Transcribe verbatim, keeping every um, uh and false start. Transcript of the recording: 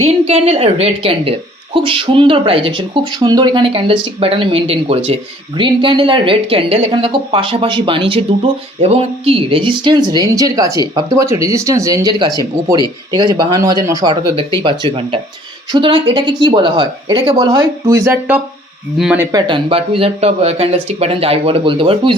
Green candle আর red candle খুব সুন্দর price action, খুব সুন্দর এখানে ক্যান্ডেলস্টিক প্যাটার্নে মেনটেন করেছে। গ্রিন ক্যান্ডেল আর রেড ক্যান্ডেল এখানে দেখো পাশাপাশি বানিয়েছে দুটো, এবং কি রেজিস্ট্যান্স রেঞ্জের কাছে, ভাবতে পারছো, রেজিস্ট্যান্স রেঞ্জের কাছে উপরে, ঠিক আছে, বাহান্ন হাজার নশো আটাত্তর দেখতেই পাচ্ছ এখানটা। সুতরাং এটাকে কি বলা হয়? এটাকে বলা হয় টুইজার টপ মানে প্যাটার্ন বা tweezer top candlestick pattern, যাই বলে বলতে পারো, টুইজার।